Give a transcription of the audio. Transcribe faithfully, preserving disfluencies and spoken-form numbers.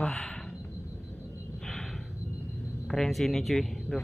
Wah, keren sih ini cuy. Tuh.